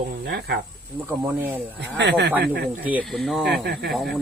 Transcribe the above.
งนะครับ มันก็โมแน่ล่ะก็ปันอยู่กรุงเทพพุ่นเนาะของ